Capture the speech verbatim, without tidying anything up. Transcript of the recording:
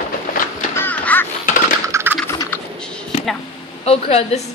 No. Oh crud, this is